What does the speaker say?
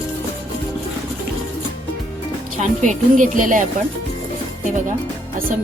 छान फेटून घेतलेलं आहे आपण. हे बघा, असं.